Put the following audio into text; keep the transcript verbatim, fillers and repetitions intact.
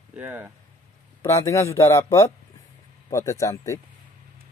Ya. Perantingan sudah rapet, potnya cantik.